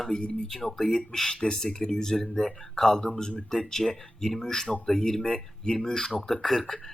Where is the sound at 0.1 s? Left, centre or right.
Left.